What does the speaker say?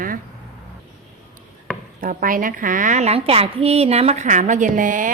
ต่อไปนะคะ หลังจากที่น้ำมะขามเราเย็นแล้